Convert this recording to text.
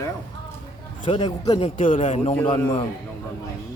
แล้ว Search ใน Google ยังเจอเลยนงดอนเมือง นงดอนเมือง.